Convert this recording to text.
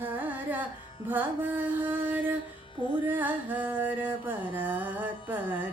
భవహర పురహర పరాత్పర.